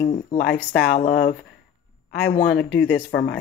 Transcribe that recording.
Lifestyle of, I want to do this for